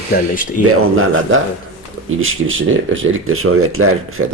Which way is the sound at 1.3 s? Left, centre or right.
Right.